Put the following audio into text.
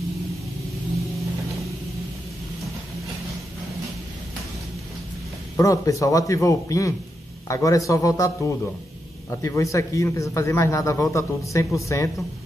Pronto, pessoal, ativou o PIN. Agora é só voltar tudo, ó. Ativou isso aqui, não precisa fazer mais nada, volta tudo 100%.